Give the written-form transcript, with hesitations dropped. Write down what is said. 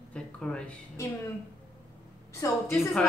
Decoration. So this is